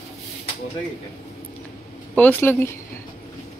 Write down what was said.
पोसेगी क्या? पोस लूंगी।